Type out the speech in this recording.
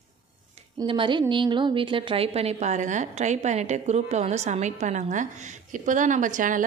இந்த மாதிரி நீங்களும் வீட்டில் ட்ரை பண்ணி பாருங்கள். ட்ரை பண்ணிவிட்டு குரூப்பில் வந்து சப்மிட் பண்ணுங்கள். இப்போ தான் நம்ம சேனலை